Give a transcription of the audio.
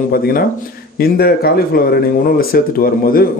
பார்த்தீங்கன்னா இந்த காலிஃப்ளவரை நீங்கள் உணவில் சேர்த்துட்டு வரும்போது.